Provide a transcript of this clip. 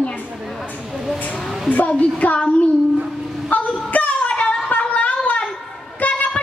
Bagi kami, engkau adalah pahlawan karena.